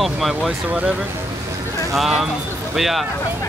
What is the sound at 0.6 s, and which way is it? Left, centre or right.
Speech, centre.